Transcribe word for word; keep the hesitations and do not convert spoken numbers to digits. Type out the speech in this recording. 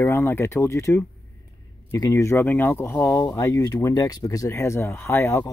Around like I told you to. You can use rubbing alcohol. I used Windex because it has a high alcohol.